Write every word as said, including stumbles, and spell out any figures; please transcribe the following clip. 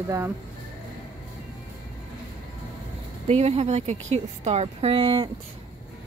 Them. They even have like a cute star print.